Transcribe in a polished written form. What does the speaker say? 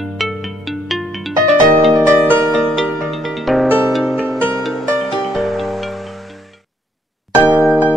(no speech)